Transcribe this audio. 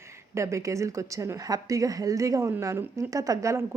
70 కేజీలకు వచ్చాను. హ్యాపీగా హెల్తీగా ఉన్నాను. ఇంకా తగ్గాలనుకుంటున్నాను.